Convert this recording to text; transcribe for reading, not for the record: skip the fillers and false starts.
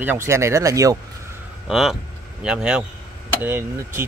Cái dòng xe này rất là nhiều. Đó, anh em thấy không? Nó chi.